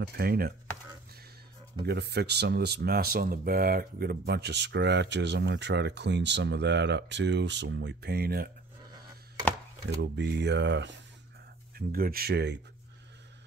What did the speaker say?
Paint it. We got to fix some of this mess on the back. We got a bunch of scratches. I'm going to try to clean some of that up too, so when we paint it, it'll be in good shape.